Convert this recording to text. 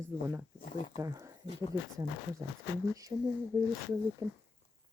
Зона підбита ялівцем козацьким вміщений виріс великим.